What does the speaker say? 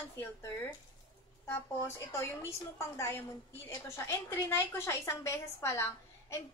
Filter. Tapos, ito, yung mismo pang diamond peel. Ito siya. And trinay ko siya isang beses pa lang. And